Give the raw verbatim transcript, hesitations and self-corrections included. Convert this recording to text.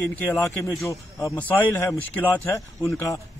इनके इलाके में जो मसाइल है, मुश्किलात है, उनका।